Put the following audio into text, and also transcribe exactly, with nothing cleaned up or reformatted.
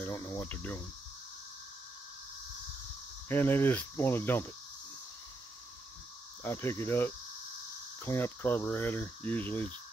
They don't know what they're doing. And they just want to dump it. I pick it up, clean up the carburetor. Usually it's